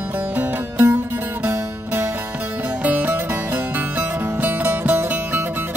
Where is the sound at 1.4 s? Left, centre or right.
Right.